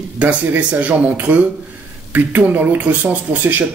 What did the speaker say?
D'insérer sa jambe entre eux, puis tourne dans l'autre sens pour s'échapper.